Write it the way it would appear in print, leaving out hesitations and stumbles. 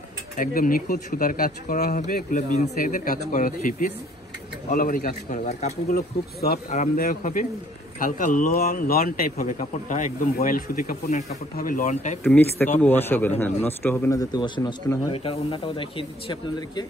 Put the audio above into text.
একদম নিখুঁত সুতার কাজ করা হবে। এগুলো বিন সাইজের কাজ করা three piece, all ওভারই কাজ করা হবে। আর কাপড়গুলো খুব সফট, আরামদায়ক হবে, হালকা লন টাইপ হবে কাপড়টা, একদম বয়েল সুতি কাপড়, কাপড়টা হবে লন টাইপ, একটু মিক্স থাকবে, ওয়াশ হবে না, হ্যাঁ নষ্ট হবে না, যাতে ওয়াশে নষ্ট না হয়। এটার ওড়নাটাও দেখিয়ে দিচ্ছি আপনাদেরকে।